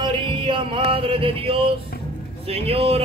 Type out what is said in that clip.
María, Madre de Dios, Señora.